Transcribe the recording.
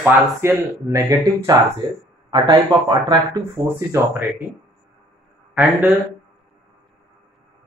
Partial negative charges, a type of attractive force is operating, and